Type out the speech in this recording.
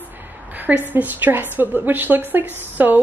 Christmas dress, which looks like so